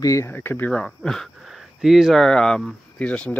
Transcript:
I could be wrong. These are some.